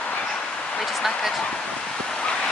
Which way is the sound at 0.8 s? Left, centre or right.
Centre.